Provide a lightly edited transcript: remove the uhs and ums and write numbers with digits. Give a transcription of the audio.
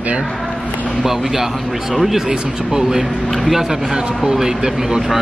There, but we got hungry, so we just ate some Chipotle. If you guys haven't had Chipotle, definitely go try.